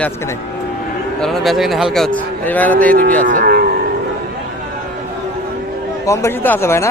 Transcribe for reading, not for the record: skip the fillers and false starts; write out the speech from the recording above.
আজকে নেই, তার মানে বেচা কিনে হালকা হচ্ছে। এই ভাইরাতে এই দুটি আছে, কম বেশি তো আছে ভাই না?